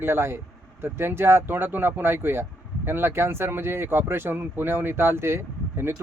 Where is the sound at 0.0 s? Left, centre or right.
Right.